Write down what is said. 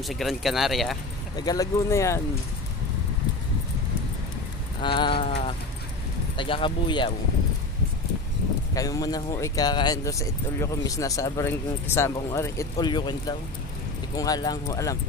Sa Gran Canaria. Taga Laguna yan. Taga Cabuyao. Kami muna ho ay kakain doon sa It All You Can. Miss nasa rin kasama kong ari. It All You Can daw. Hindi ko nga lang ho alam.